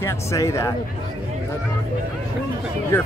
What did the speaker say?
Can't say that. You're